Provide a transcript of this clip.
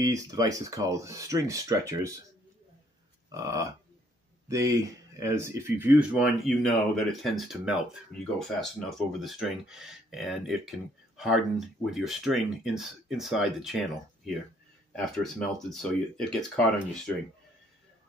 These devices called string stretchers. They, as if you've used one, you know that it tends to melt. You go fast enough over the string, and it can harden with your string inside the channel here after it's melted, so it gets caught on your string.